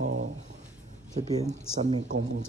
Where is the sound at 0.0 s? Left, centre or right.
Right.